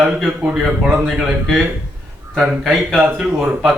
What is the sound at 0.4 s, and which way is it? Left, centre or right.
Speech, centre.